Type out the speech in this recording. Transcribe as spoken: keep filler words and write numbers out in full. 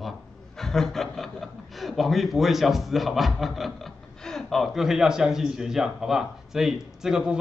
话，网域不会消失，好吗？哦，各位要相信学校，好不好？所以这个部分。